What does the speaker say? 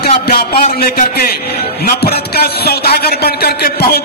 का व्यापार लेकर के, नफरत का सौदागर बनकर के पहुंच।